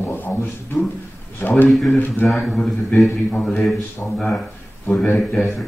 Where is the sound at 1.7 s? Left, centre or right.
Centre.